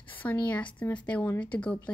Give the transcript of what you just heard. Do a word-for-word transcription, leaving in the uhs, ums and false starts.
Funny asked them if they wanted to go play.